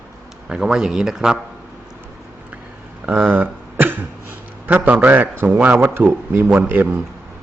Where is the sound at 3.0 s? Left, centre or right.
Centre.